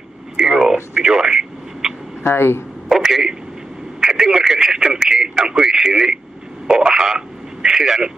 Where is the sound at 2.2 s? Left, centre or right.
Left.